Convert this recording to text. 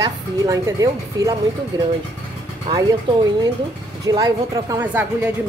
A fila, entendeu? Fila muito grande. Aí eu tô indo, de lá eu vou trocar umas agulhas de